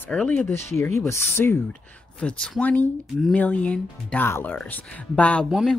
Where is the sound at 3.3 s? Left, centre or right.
Left.